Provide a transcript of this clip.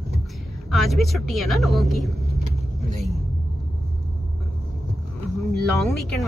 आज भी छुट्टी है ना लोगों की? नहीं, लॉन्ग वीकेंड।